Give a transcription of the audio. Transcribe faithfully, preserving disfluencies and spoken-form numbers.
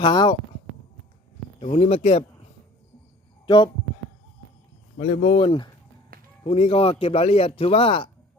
พร้าว เดี๋ยวพรุ่งนี้มาเก็บ จบ บริบูรณ์ พรุ่งนี้ก็เก็บรายละเอียดถือว่า